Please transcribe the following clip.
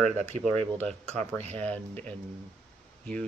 that people are able to comprehend and use.